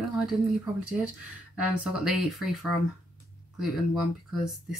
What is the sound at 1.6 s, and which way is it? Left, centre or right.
Speech, centre.